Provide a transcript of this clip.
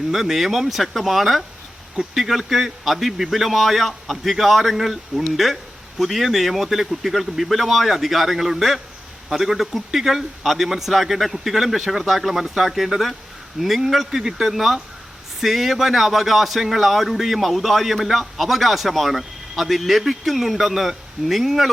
ഇന്ന് നിയമം ശക്തമാണ്. കുട്ടികൾക്ക് അതിവിപുലമായ അധികാരങ്ങൾ ഉണ്ട്. പുതിയ നിയമത്തിലെ കുട്ടികൾക്ക് വിപുലമായ അധികാരങ്ങളുണ്ട്. അതുകൊണ്ട് കുട്ടികൾ ആദ്യം മനസ്സിലാക്കേണ്ട, കുട്ടികളും രക്ഷകർത്താക്കളും മനസ്സിലാക്കേണ്ടത്, നിങ്ങൾക്ക് കിട്ടുന്ന സേവന അവകാശങ്ങൾ ആരുടെയും ഔദാര്യമല്ല, അവകാശമാണ്. അത് ലഭിക്കുന്നുണ്ടെന്ന് നിങ്ങൾ.